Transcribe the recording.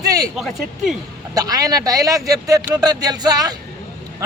ఒక శక్తి. ఆయన డైలాగ్ చెప్తే ఎట్లుంటది తెలుసా?